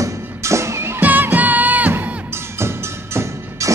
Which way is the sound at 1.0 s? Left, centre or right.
Right.